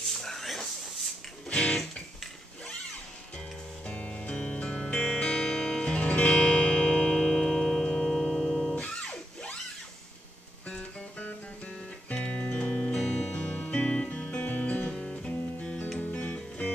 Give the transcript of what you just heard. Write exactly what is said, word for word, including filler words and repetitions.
All right.